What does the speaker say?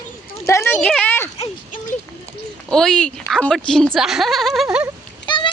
तनु घे. ओई, आंबट चिंचा.